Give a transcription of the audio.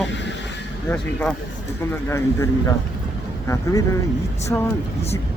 안녕하십니까, 육군병장 임대리입니다. 자, 금일은 2020.